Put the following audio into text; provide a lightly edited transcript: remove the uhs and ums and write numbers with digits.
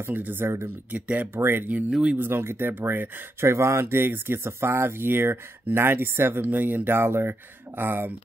Definitely deserved to get that bread. You knew he was going to get that bread. Trevon Diggs gets a 5-year, $97 million.